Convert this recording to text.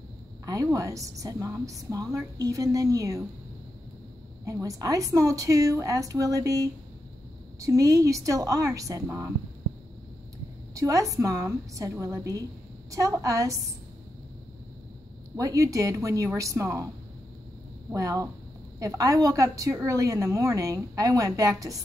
I was, said Mom, smaller even than you. And was I small too? Asked Willabee. To me, you still are, said Mom. To us, Mom, said Willabee, tell us what you did when you were small. Well, if I woke up too early in the morning, I went back to